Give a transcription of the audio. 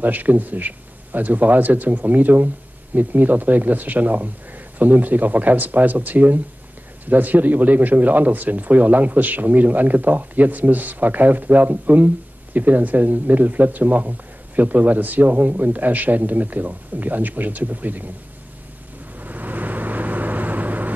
Recht günstig. Also Voraussetzung Vermietung, mit Mieterträgen lässt sich dann auch ein vernünftiger Verkaufspreis erzielen, sodass hier die Überlegungen schon wieder anders sind. Früher langfristige Vermietung angedacht, jetzt muss verkauft werden, um die finanziellen Mittel flott zu machen für Privatisierung und ausscheidende Mitglieder, um die Ansprüche zu befriedigen.